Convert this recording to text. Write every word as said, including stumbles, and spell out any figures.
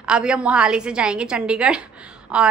अभी हम मोहाली से जाएंगे चंडीगढ़। और।